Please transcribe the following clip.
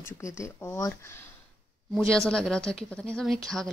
चुके थे और मुझे ऐसा लग रहा था कि पता नहीं ऐसा मैंने क्या।